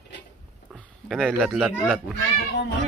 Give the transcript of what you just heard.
Cái này lật lật lật.